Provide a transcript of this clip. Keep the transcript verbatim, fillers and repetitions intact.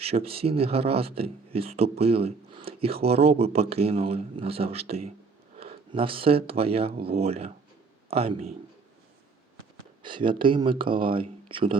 Щоб всі негаразди відступили і хвороби покинули назавжди. На все Твоя воля. Амінь. Святий Миколай, чудо.